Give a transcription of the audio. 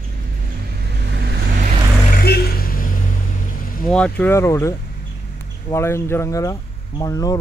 Muvattupuzha road, Valayanchirangara Mannur.